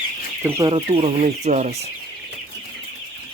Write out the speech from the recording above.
Температура в них зараз.